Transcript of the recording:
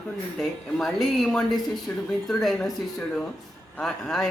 అనుకుంటుంటే మళ్ళీ ఈ మొండి శిష్యుడు, మిత్రుడైన శిష్యుడు ఆయన.